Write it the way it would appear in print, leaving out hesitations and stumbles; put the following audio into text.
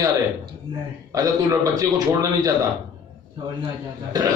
आ रहे? नहीं। अच्छा, तू बच्चे को छोड़ना नहीं चाहता? छोड़ना चाहता।